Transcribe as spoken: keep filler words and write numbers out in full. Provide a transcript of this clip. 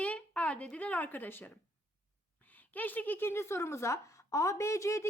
Elde edilir arkadaşlarım. Geçtik ikinci sorumuza. A B C'de.